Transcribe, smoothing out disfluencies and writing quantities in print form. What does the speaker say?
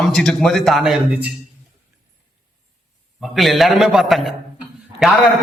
காமிச்சிட்டு இருக்கும்போது தானே இருந்துச்சு. மக்கள் எல்லாருமே பார்த்தாங்க. யார் யார்?